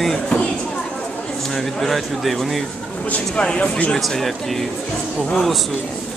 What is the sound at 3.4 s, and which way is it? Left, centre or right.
Speech, left.